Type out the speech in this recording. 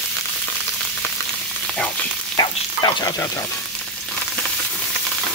Ouch, ouch, ouch, ouch, ouch, ouch.